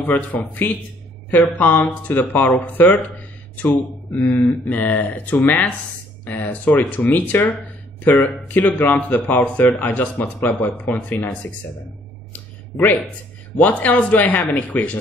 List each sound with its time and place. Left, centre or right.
0.0 s speech: left
12.3 s a sound: left
13.6 s speech: left